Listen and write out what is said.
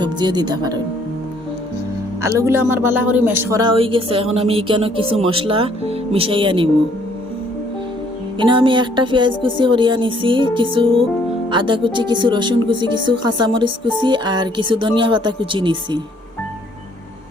সবজিও দিতে পারেন। আলুগুলো আমার বালা করে মেশ করা হয়ে গেছে। এখন আমি এখানে কিছু মশলা মিশাইয়া নিব। এনে আমি একটা পেঁয়াজ কুচি করিয়া নিছি, কিছু আদা কুচি, কিছু রসুন কুচি, কিছু কাঁচামরিচ কুচি আর কিছু ধনিয়া পাতা কুচি নিছি।